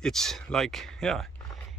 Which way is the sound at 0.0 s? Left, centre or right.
Centre.